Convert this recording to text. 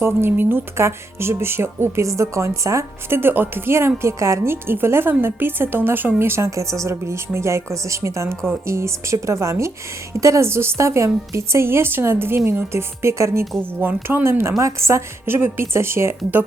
Dosłownie minutka, żeby się upiec do końca. Wtedy otwieram piekarnik i wylewam na pizzę tą naszą mieszankę, co zrobiliśmy, jajko ze śmietanką i z przyprawami. I teraz zostawiam pizzę jeszcze na 2 minuty w piekarniku włączonym na maksa, żeby pizza się